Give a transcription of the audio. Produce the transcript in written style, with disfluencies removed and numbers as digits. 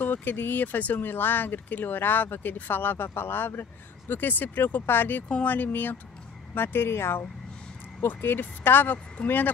Que ele ia fazer um milagre, que ele orava, que ele falava a palavra, do que se preocupar ali com o alimento material. Porque ele estava comendo a